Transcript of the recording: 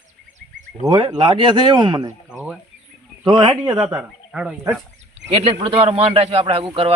હોય લાગે છે એવું મને. હોવે. તો હેડીએ દાતારા. હેડો અહીંયા. એટલે જ પેલું તમારું મન રાખ્યું આપણે હગું કરવા.